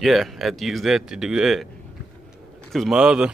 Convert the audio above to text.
Yeah, I had to use that to do that. Because my other